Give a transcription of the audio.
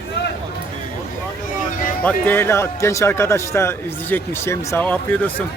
Bak değerli genç arkadaş da izleyecekmiş. Cem sağ ol. Afiyet olsun.